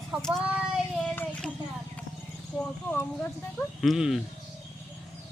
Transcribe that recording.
সবাই এর এখানে আছে। কত আম গাছ দেখো। হুম।